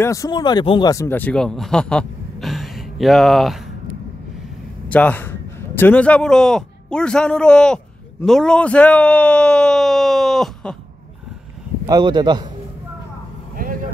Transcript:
한 20마리 본 것 같습니다, 지금. 야, 자, 전어 잡으러 울산으로 놀러 오세요. 아이고, 대다.